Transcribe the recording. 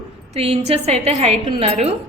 3 inches అయితే height ఉన్నారు.